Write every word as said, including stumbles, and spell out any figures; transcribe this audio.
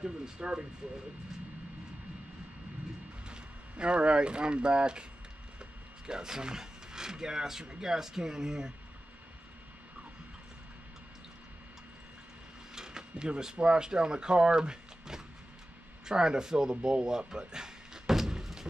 And starting fluid. All right, I'm back. It's got some gas from a gas can here. Give a splash down the carb. Trying to fill the bowl up, but